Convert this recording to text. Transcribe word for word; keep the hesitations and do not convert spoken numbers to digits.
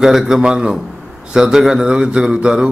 కార్యక్రమాలను శ్రద్ధగా నిర్వహించగలుగుతారు.